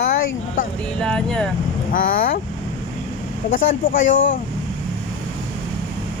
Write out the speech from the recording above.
Ay, Dila niya. Ha? Taga saan po kayo?